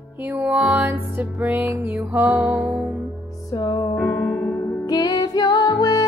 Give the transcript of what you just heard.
He wants to bring you home. So give your will.